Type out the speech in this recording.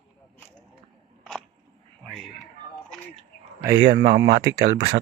Ayan mga kamatik, talbos na.